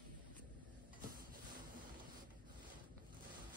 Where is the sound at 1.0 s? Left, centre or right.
Right.